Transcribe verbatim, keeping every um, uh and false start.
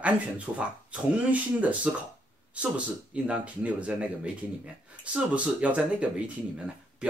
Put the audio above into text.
安全出发，重新的思考，是不是应当停留在那个媒体里面，是不是要在那个媒体里面呢？